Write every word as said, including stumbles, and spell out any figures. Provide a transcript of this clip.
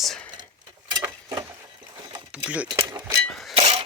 Блядь.